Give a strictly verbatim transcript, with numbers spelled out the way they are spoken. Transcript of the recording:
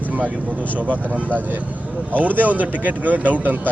ಆಗಿರ್ಬೋದು, ಶೋಭಾ ಕರಂದ್ಲಾಜೆ ಅವ್ರದ್ದೇ ಒಂದು ಟಿಕೆಟ್ಗಳು ಡೌಟ್ ಅಂತ.